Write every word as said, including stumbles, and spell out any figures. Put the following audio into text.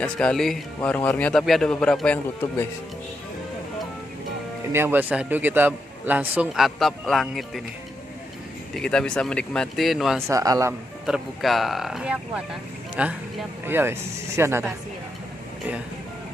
Banyak sekali warung-warungnya, tapi ada beberapa yang tutup guys. Ini yang buat syahdu, kita langsung atap langit ini. Jadi kita bisa menikmati nuansa alam terbuka. Ini aku atas. Hah? Iya wes, sian ada. Iya.